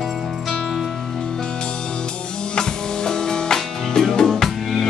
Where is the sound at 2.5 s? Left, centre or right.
Centre.